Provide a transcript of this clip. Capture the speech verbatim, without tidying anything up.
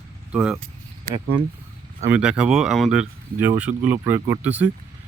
তো এখন আমি দেখাবো আমাদের যে ওষুধগুলো প্রয়োগ করতেছি।